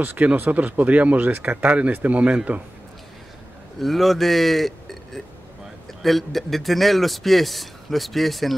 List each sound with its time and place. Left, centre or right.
0.4 s speech: right
3.8 s a man's voice: centre